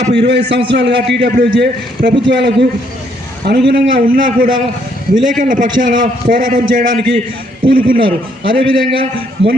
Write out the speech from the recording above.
20 సంవత్సరాలుగా టీడబ్ల్యూజే ప్రభుత్వాలకు అనుగుణంగా ఉన్నా కూడా విలేకరుల పక్షాన పోరాటం చేయడానికి పూనుకున్నారు. అదేవిధంగా మొన్న.